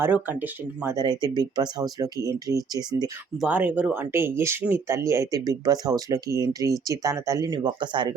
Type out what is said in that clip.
మరో contestant mother అయితే big boss హౌస్లోకి ఎంట్రీ ఇచ్చేసింది. వారెవరు అంటే యశ్విని తల్లి అయితే బిగ్ బాస్ హౌస్లోకి ఎంట్రీ ఇచ్చి తన తల్లిని ఒక్కసారిగా.